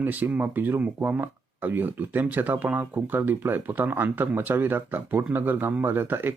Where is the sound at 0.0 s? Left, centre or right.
Right.